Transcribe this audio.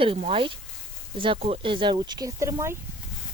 Тримай. За ручки тримай.